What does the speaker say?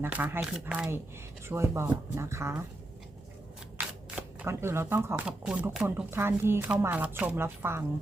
นะคะ ให้ที่ไพ่ช่วยบอกนะคะ ก่อนอื่นเราต้องขอขอบคุณทุกคนทุกท่านที่เข้ามารับชมรับฟัง